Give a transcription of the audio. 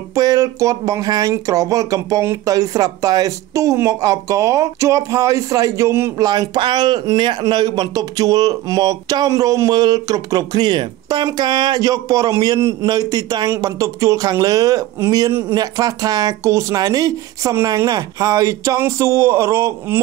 ពេលគាត់បង្ហាញក្រវិលកំប៉ុងទៅស្រាប់តែស្ទុះមកអោបកជាប់ហើយស្រែកយំឡើងផ្អើលអ្នកនៅបន្ទប់ជួលមកចោមរោមមើលគ្រប់គ្នា។ តាមការយកព័ត៌មាននៅទីតាំងបន្ទប់ជួលខាងលើ មានអ្នកខ្លះថាគូស្នេហ៍នេះសំណាងណាស់ ហើយចង់សួររក។